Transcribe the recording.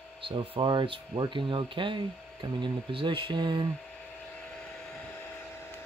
So far it's working okay. Coming into position.